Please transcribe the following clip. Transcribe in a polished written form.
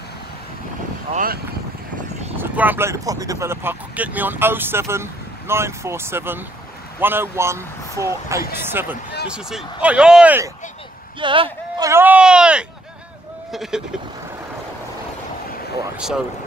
Alright. So Graham Blake, the property developer, get me on 07947 101 487. This is it. Oi, oi! Yeah. Oi, oi! Alright, so.